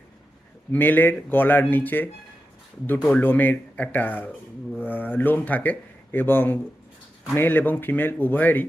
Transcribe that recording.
মেলের গলার নিচে দুটো লোমের একটা লোম থাকে এবং মেল এবং ফিমেল উভয়েরই।